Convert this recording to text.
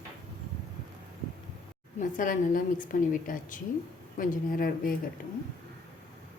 மசாலா நல்லா மிக்ஸ் பண்ணி விட்டாச்சு. கொஞ்சம் நேரம் வேகட்டும்.